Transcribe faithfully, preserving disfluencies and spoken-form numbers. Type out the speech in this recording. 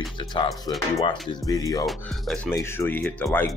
Reach the top. So if you watch this video, let's make sure you hit the like.